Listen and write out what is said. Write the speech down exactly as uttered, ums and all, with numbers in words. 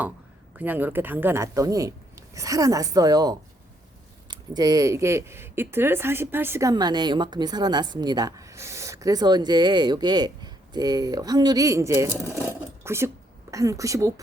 그냥 이렇게 담가 놨더니 살아났어요. 이제 이게 이틀 사십팔 시간 만에 요만큼이 살아났습니다. 그래서 이제 요게 이제 확률이 이제 구십, 한 구십오